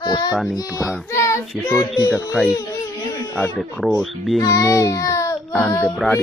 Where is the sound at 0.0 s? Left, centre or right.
Left.